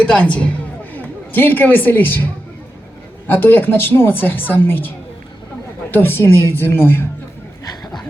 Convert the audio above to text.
Танці. Тільки веселіше. А то як начну оце сам нить, то всі ниють зі мною.